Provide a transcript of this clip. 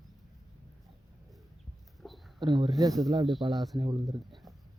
பாருங்க, ஒரே வருஷத்தில் அப்படியே பல ஆசனே விழுந்துருது.